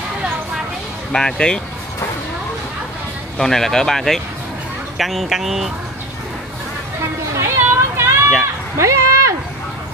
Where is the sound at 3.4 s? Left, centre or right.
Centre.